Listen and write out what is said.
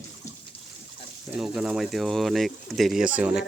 নৌকা নামাইতে অনেক দেরি আছে, অনেক।